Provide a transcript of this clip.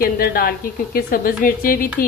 के अंदर डाल के, क्योंकि सब्ज़ मिर्चें भी थी।